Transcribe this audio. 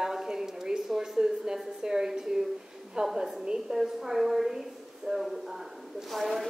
Allocating the resources necessary to help us meet those priorities. So the priorities.